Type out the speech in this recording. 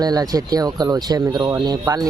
છે તે વકલો છે મિત્રો. અને પાલની.